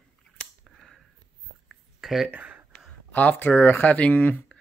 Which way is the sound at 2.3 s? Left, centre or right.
Right.